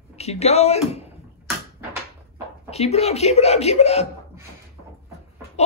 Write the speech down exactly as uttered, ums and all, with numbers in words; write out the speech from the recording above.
Keep going. Keep it up, keep it up, keep it up.